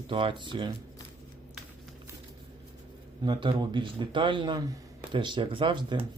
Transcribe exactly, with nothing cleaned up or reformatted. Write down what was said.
Ситуацію на таро більш детально. Теж, як завжди.